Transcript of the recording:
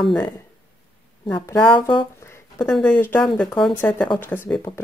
Na prawo, potem dojeżdżamy do końca i te oczka sobie po